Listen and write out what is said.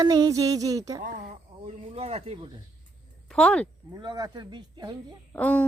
এই যে এইটা। ওই মূলা গাছেই বটে। ফল? মূলা গাছের বীজটা হয়েছে। ও।